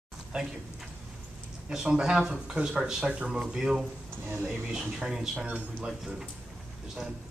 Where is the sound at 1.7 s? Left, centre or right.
Centre.